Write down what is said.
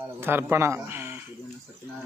తర్పణ.